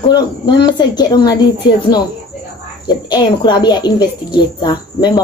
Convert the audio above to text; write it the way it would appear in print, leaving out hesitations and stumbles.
Go down, when I say get down the details now. Hey, I coulda be an investigator. Remember.